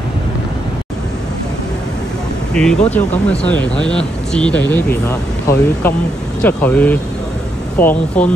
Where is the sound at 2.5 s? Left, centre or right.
Centre.